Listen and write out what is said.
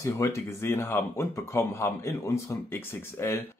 Was wir heute gesehen haben und bekommen haben in unserem XXL.